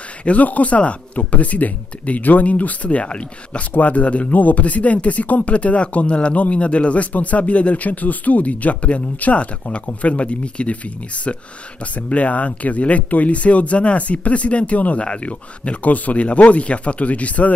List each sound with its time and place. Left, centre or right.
0.2 s speech: left